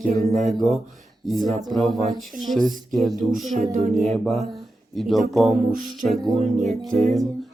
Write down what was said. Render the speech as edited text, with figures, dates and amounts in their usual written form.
Piekielnego i zaprowadź wszystkie dusze do nieba i dopomóż szczególnie tym,